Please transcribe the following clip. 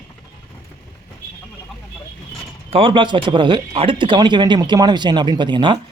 cover blocks வச்ச பிறகு அடுத்து கவனிக்க வேண்டிய முக்கியமான விஷயம் என்ன அப்படின்னு பார்த்தீங்கன்னா,